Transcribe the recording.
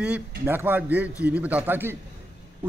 महकमा ये चीज़ नहीं बताता कि।